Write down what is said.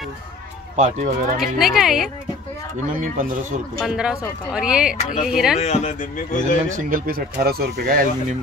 Party वगैरह में। कितने का है ये? ये मैम, ये 1500 रुपये। 1500 का। और ये हिरन? हिरन ma'am, single piece 1800 रुपये का है, एल्यूमिनियम।